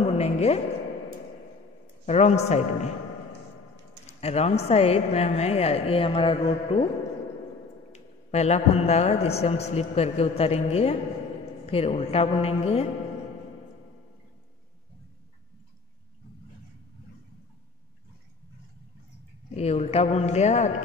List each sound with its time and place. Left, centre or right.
0.0 s a sound: left
2.0 s a woman's voice: left
4.0 s a woman's voice: left
7.9 s a man's voice: left
19.5 s a woman's voice: left